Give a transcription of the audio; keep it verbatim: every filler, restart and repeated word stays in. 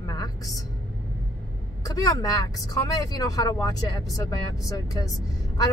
Max. Could be on Max. Comment if you know how to watch it episode by episode, because I don't.